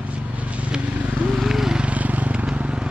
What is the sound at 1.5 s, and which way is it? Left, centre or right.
Vehicle, centre.